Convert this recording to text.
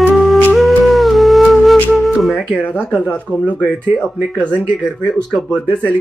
तो मैं कह रहा था कल रात को हम लोग गए थे अपने कजन के घर पे उसका बर्थडे।